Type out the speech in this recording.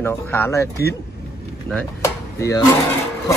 Nó khá là kín. Đấy thì.